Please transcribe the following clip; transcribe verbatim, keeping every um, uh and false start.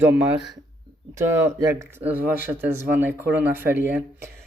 Domach, to jak zwłaszcza te zwane koronaferie.